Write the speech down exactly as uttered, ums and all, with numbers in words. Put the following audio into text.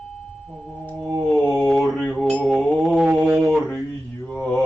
Гори, гори.